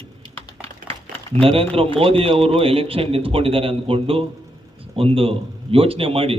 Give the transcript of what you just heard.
ನರೇಂದ್ರ ಮೋದಿ ಅವರು ಎಲೆಕ್ಷನ್ ನಿಂತ್ಕೊಂಡಿದ್ದಾರೆ ಅಂದ್ಕೊಂಡು ಒಂದು ಯೋಚನೆ ಮಾಡಿ.